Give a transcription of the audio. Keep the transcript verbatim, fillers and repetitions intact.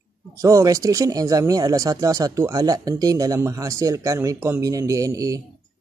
So, restriction enzyme ni adalah salah satu alat penting dalam menghasilkan recombinant D N A.